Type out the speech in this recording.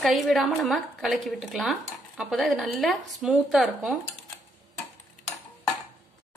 கை விடாமல் நம்ம கலக்கி விட்டுக்கலாம். அப்போதான் இது நல்லா ஸ்மூத்தாக இருக்கும்.